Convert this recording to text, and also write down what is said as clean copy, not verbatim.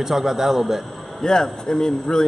Talk about that a little bit. Yeah, I mean, really.